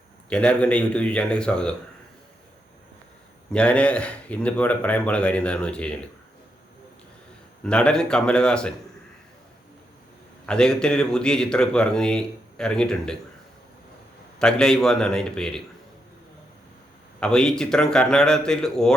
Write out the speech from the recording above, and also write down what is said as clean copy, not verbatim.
എല്ലാവർക്കും എന്റെ യൂട്യൂബ് ചാനലിലേക്ക് സ്വാഗതം. ഞാൻ ഇന്നിപ്പോൾ ഇവിടെ പറയാൻ പോണ കാര്യം എന്താണെന്ന് വെച്ച് കഴിഞ്ഞാൽ, നടൻ കമലഹാസൻ അദ്ദേഹത്തിന്റെ ഒരു പുതിയ ചിത്രം ഇപ്പോൾ ഇറങ്ങിയിട്ടുണ്ട്. തഗ്ലൈവ എന്നാണ് അതിന്റെ പേര്. അപ്പോൾ ഈ ചിത്രം കർണാടകത്തിൽ.